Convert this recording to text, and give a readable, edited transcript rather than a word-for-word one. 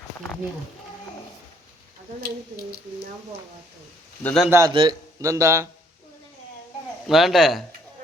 ഇതെന്താ അത്? ഇതെന്താ വേണ്ടേ?